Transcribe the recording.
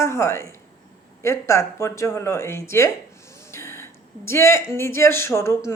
হয়। এর তাৎপর্য হলো এই যে, যে নিজের স্বরূপ।